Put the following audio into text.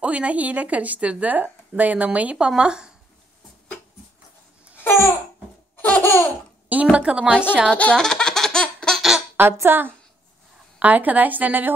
Oyuna hile karıştırdı. Dayanamayıp ama. İn bakalım aşağı Ata. Ata. Arkadaşlarına bir